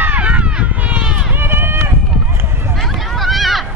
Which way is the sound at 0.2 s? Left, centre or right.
Right.